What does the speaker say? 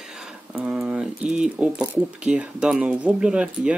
И о покупке данного воблера я